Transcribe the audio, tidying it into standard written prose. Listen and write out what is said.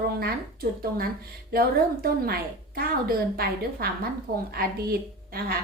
รงนั้นจุดตรงนั้น แล้วเริ่มต้นใหม่ก้าวเดินไปด้วยความมั่นคงอดีตนะคะ